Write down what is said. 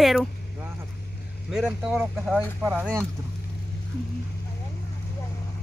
Pero. Miren todo lo que se va a ir para adentro.